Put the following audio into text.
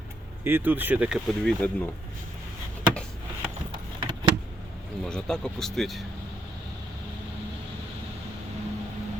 І тут ще таке подвійне дно. Можна так опустити.